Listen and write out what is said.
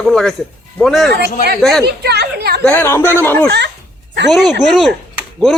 আগুন লাগাইছে বনের। দেখেন দেখেন, আমরা না মানুষ, গরু গরু গরু।